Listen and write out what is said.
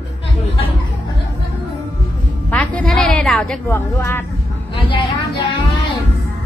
ป้าคือท่านได้ดาวจักดวงอยู่อาด ยายอ้ามยาย